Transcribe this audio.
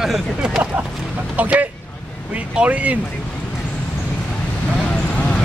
Okay, we all in.